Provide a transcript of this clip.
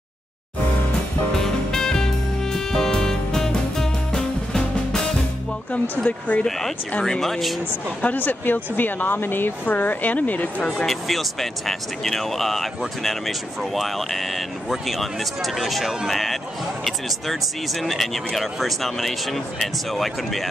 Welcome to the Creative Arts Thank you very much. Emmys. How does it feel to be a nominee for animated program? It feels fantastic. You know, I've worked in animation for a while, and working on this particular show, Mad, it's in its third season, and yet we got our first nomination, and so I couldn't be happier.